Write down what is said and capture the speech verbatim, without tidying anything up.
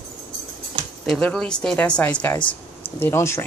They literally stay that size, guys. They don't shrink.